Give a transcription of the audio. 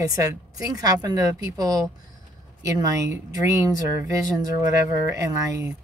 I said, things happen to people in my dreams or visions or whatever, and I